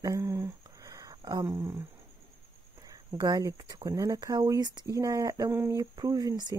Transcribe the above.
Ɗan garlic tukunna. Na kawo yeast ina ya ɗan yi proving, sai.